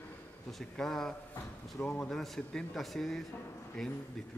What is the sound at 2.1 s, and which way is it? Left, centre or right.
A man's voice, centre.